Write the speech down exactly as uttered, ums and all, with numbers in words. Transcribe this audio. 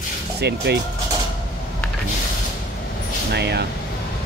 Senki này.